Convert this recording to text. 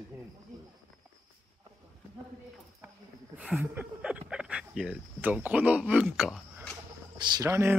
いや、どこの文化知らねえ。